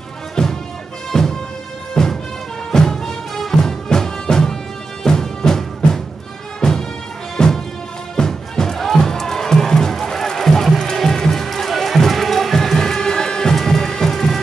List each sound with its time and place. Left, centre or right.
0.4 s music: centre
7.3 s music: centre